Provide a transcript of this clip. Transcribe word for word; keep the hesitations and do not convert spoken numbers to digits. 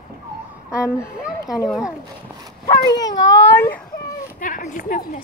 Um, anyway. Carrying on. I'm just moving this.